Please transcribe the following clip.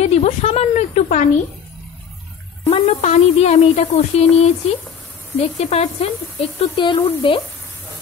দিব সামান্য একটু পানি। সামান্য পানি দিয়ে আমি এটা কষিয়ে নিয়েছি। দেখতে পাচ্ছেন একটু তেল উঠবে।